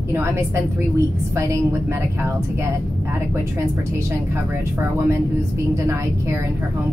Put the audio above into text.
You know, I may spend 3 weeks fighting with Medi-Cal to get adequate transportation coverage for a woman who's being denied care in her home.